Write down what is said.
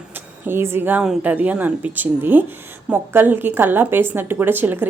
ఈజీగా ఉంటుంది అని అనిపించింది. మొక్కలకి కల్లాపేసినట్టు కూడా చిలకరి.